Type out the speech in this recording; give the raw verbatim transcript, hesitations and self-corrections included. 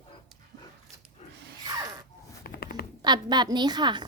ตัดแบบนี้ค่ะ